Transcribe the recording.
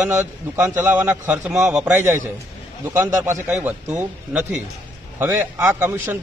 દુકાન ચલાવવાના ખર્ચમાં વપરાઈ જાય છે. દુકાનદાર પાસે કંઈ વધતું નથી. હવે આ કમિશન.